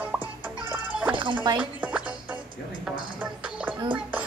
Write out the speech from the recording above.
Sao lại không pay? Đéo thanh toán này. Ừ.